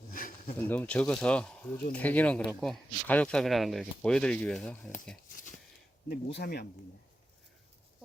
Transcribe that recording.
너무 적어서 캐기는 그렇고 가족삼이라는 걸 이렇게 보여드리기 위해서 이렇게. 근데 모삼이 안 보이네.